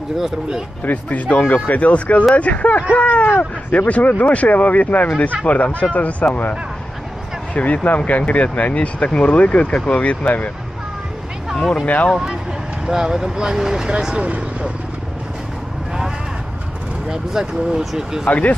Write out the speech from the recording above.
90 рублей. 30 тысяч донгов хотел сказать. Я почему-то думаю, что я во Вьетнаме до сих пор, там все то же самое. Еще Вьетнам конкретно, они еще так мурлыкают, как во Вьетнаме. Мур-мяу. Да, в этом плане у них красиво язычок. Я обязательно выучу их язык. А где